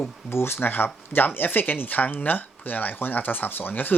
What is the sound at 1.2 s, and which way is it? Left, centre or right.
Speech, left.